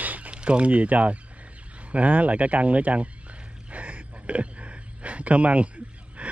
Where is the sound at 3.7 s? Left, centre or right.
Right.